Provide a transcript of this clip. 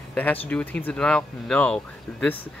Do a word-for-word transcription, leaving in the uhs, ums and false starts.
that has to do with Teens in Denial? No. This